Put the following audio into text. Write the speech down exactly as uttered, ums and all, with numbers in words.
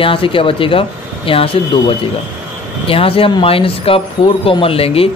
यहाँ से क्या बचेगा, यहाँ से दो बचेगा। यहाँ से हम माइनस का फोर कॉमन लेंगे।